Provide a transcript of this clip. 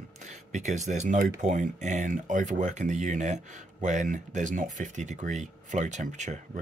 Because there's no point in overworking the unit when there's not 50 degree flow temperature.